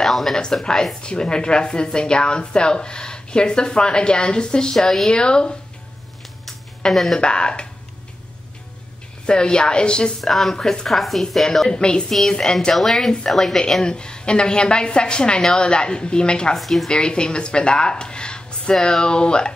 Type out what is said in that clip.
Element of surprise too in her dresses and gowns. So here's the front again, just to show you, and then the back. So yeah, it's just crisscrossy sandals. Macy's and Dillard's, like in their handbag section. I know that B. Makowsky is very famous for that. So